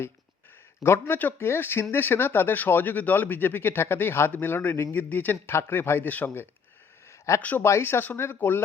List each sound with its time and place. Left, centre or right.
0.8 s speech: left
7.1 s a sound: left
7.6 s speech: left